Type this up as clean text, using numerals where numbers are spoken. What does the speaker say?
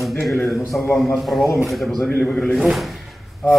Бегали, но самое главное, нас порвало, мы хотя бы забили, выиграли игру. А